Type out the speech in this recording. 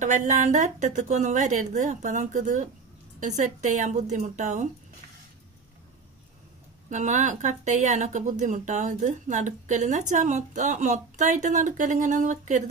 വല്ലാണ്ട് അറ്റത്തേക്കൊന്നും വരരുത്, അപ്പം നമുക്കിത് സെറ്റ് ചെയ്യാൻ ബുദ്ധിമുട്ടാവും, നമ്മ കട്ട് ചെയ്യാനൊക്കെ ബുദ്ധിമുട്ടാവും. ഇത് നടുക്കലെന്ന് വെച്ചാൽ മൊത്തമായിട്ട് നടുക്കലിങ്ങനെ വെക്കരുത്.